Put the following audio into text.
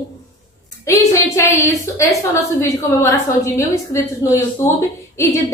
E, gente, é isso. Esse foi o nosso vídeo de comemoração de 1000 inscritos no YouTube e de